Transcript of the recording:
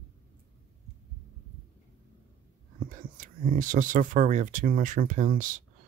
And pin 3. So far we have 2 mushroom pins.